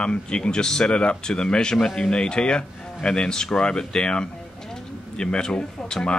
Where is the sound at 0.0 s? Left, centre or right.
Left.